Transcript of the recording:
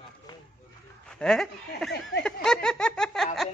Eh?